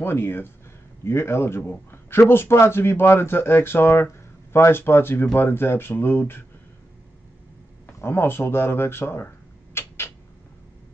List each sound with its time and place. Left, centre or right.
0.0 s speech: left
8.0 s speech: left
9.8 s cat: left